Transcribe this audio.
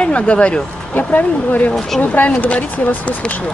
Правильно говорю? Я правильно говорю? Вы правильно говорите, я вас выслушала.